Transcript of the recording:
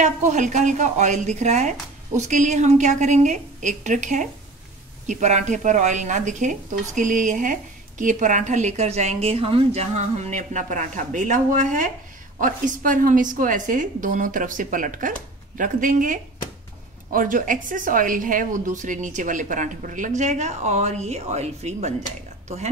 आपको हल्का हल्का ऑयल दिख रहा है, उसके लिए हम क्या करेंगे, एक ट्रिक है कि पराठे पर ऑयल ना दिखे, तो उसके लिए यह है कि ये पराठा लेकर जाएंगे हम जहां हमने अपना पराठा बेला हुआ है और इस पर हम इसको ऐसे दोनों तरफ से पलट कर रख देंगे और जो एक्सेस ऑयल है वो दूसरे नीचे वाले पराठे पर लग जाएगा और ये ऑयल फ्री बन जाएगा। तो है।